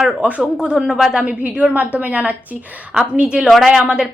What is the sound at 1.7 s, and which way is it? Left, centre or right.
Speech, right.